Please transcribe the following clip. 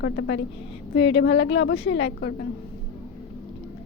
করতে পারি। ভিডিওটি ভালো লাগলে অবশ্যই লাইক করবেন।